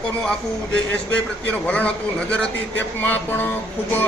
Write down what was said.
લોકોનું આખું જે એસબીઆઈ પ્રત્યેનું વલણ હતું, નજર હતી, તેમાં પણ ખૂબ.